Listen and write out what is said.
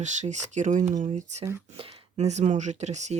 Рашистські руйнуються, не зможуть росіяни.